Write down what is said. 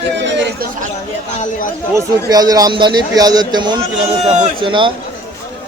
প্রচুর পেঁয়াজের আমদানি, পেঁয়াজের তেমন কেনা বেচা হচ্ছে না।